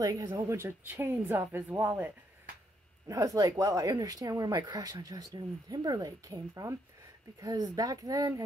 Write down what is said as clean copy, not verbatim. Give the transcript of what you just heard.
Has a whole bunch of chains off his wallet. And I was like, well, I understand where my crush on Justin Timberlake came from, because back then,